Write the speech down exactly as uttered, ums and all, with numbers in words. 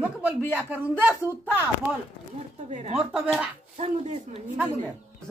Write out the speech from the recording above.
मोके बोल बिया करुंदे सुता बोल मोर तो बेरा। मोर तो बेरा। संगुदेश में। संगुदेश।